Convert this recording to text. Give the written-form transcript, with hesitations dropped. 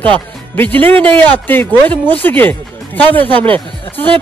का बिजली भी नहीं आती, गोश्त मुस गए सामने सामने। तुसें।